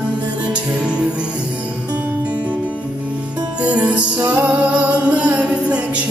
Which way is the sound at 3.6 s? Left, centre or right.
Centre.